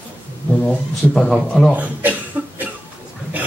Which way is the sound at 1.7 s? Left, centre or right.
Right.